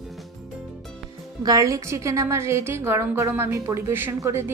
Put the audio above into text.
Garlic chicken আমার ready. গরম গরম আমি পরিবেশন করে দিই।